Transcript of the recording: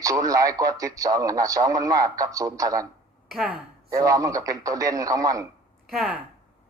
ศูนย์หลายกว่าติดสองนะสองมันมากกับศูนย์เท่านั้น ค่ะ แต่ว่ามันก็เป็นตัวเด่นของมัน ค่ะ